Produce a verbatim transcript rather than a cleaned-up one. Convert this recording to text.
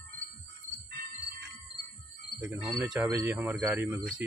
लेकिन हम नहि चाहबै जे हमर गाड़ीमे घुसी।